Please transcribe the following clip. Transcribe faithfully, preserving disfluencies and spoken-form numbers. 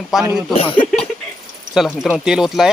पाणी होतो. हा, चला मित्रांनो, तेल ओतलं आहे.